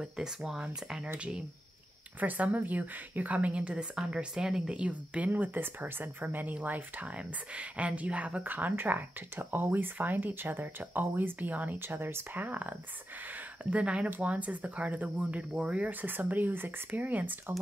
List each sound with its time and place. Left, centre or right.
0.0 s speech: centre; by 17.6 s right